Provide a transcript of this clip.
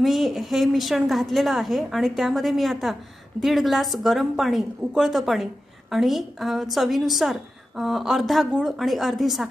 मी हे मिश्रण घातलेलं आहे आणि त्यामध्ये मी आता 1.5 ग्लास गरम पाणी, उकळतं पाणी आणि चवीनुसार अर्धा गूळ आणि अर्धी साखर.